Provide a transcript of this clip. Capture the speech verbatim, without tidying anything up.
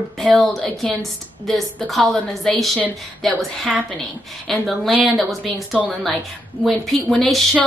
Rebelled against this, the colonization that was happening and the land that was being stolen. Like when pe- when they show